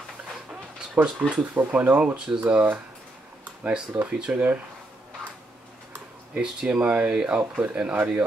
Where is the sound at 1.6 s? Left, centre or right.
Right.